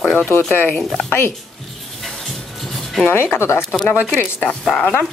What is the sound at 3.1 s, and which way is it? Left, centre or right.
Speech, left.